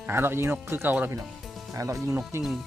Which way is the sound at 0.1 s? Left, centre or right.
Right.